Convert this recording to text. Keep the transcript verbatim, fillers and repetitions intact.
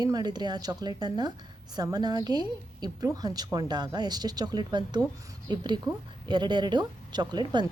ಏನು ಮಾಡಿದ್ರಿ? ಆ ಚಾಕ್ಲೇಟನ್ನು ಸಮನಾಗಿ ಇಬ್ಬರು ಹಂಚ್ಕೊಂಡಾಗ ಎಷ್ಟೆಷ್ಟು ಚಾಕ್ಲೇಟ್ ಬಂತು? ಇಬ್ಬರಿಗೂ ಎರಡೆರಡು ಚಾಕ್ಲೇಟ್ ಬಂತು.